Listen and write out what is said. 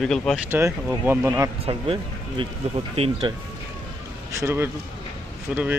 বিকেল 5টায় ও বন্ধন 8 থাকবে দুপুর 3টায়। সুরভি।